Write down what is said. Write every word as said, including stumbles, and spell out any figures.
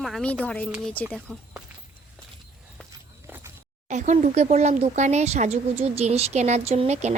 মামি ধরে নিয়েছে দেখো। এখন ঢুকে পড়লাম দোকানে সাজুগুজুর জিনিস কেনার জন্য। কেনা।